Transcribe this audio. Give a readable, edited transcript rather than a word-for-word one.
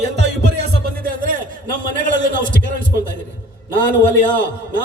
ಎಂತ ವಿಪರ್ಯಾಸ ಬಂದಿದೆ ಅಂದ್ರೆ, ನಮ್ಮ ಮನೆಗಳಲ್ಲಿ ನಾವು ಸ್ಟಿಕರ್ ಅಂಟಿಸ್ಕೊಳ್ತಾ ಇದೀವಿ, ನಾನು ಒಲಿಯ.